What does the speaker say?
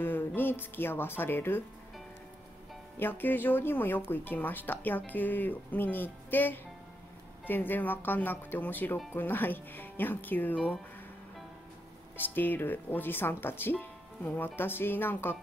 に付き合わされる。野球場にもよく行きました。野球見に行って、全然わかんなくて面白くない野球をしているおじさんたち、もう私なんか。